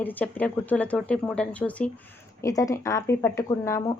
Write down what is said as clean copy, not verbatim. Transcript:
మీరు చెప్పిన గుర్తులతోటి మూటను చూసి ఇతన్ని ఆపి పట్టుకున్నాము.